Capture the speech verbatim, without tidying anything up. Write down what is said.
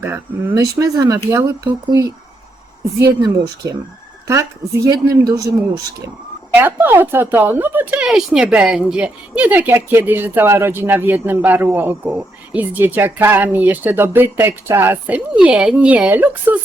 Myśmy zamawiały pokój z jednym łóżkiem, tak? Z jednym dużym łóżkiem. A po co to? No bo cześnie będzie. Nie tak jak kiedyś, że cała rodzina w jednym barłogu i z dzieciakami, jeszcze dobytek czasem. Nie, nie, luksus.